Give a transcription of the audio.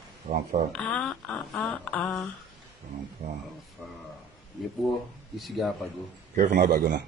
Confirm. Ah, ah, ah, ah. Confirm. Mikpuo isi gị abago. Ka efu na abago na.